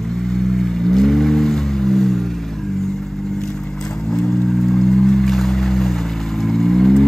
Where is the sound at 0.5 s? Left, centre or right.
Centre.